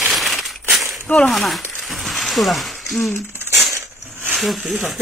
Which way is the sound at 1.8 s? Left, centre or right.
Centre.